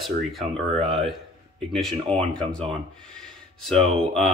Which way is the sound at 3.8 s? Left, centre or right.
Right.